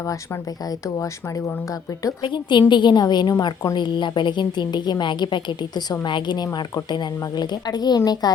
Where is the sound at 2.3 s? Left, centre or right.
Left.